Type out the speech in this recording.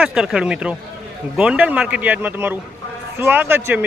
નમસ્કાર ખેડૂત મિત્રો, ગોંડલ માર્કેટ યાર્ડમાં તમારું સ્વાગત છે.